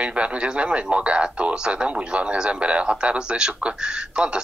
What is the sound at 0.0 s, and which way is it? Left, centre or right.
A man's voice, right.